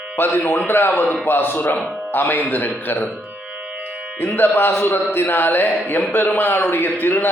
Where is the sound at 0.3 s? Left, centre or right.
Left.